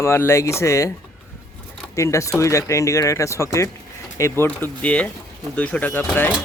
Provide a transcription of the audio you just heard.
আমার লাগিছে তিনটা সুইচ, একটা ইন্ডিকেটর, একটা সকেট। এই বোর্ডটুক দিয়ে 200 টাকা প্রায়।